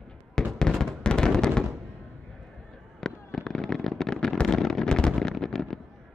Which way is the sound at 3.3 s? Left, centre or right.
Centre.